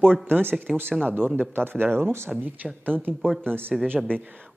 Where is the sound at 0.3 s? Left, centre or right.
Right.